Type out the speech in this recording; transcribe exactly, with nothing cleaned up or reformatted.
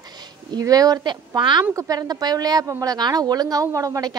இதுவே ஒருத்தன் பாம்புக்கு பிறந்த பயவுலையா இப்போ ஆனால் ஒழுங்காகவும் போட மாட்டேங்க.